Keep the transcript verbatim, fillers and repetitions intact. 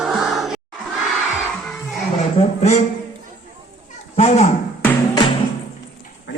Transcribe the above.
प्रेम, सावधान.